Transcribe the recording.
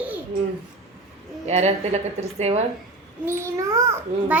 ಯಾರ್ಯಾರು ತಿಲ್ಲಕತ್ತಿರಿ ಸೇವ? ನೀನು.